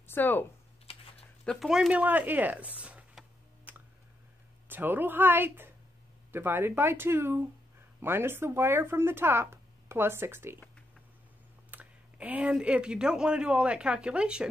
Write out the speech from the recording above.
So the formula is total height divided by 2 minus the wire from the top plus 60. And if you don't want to do all that calculation,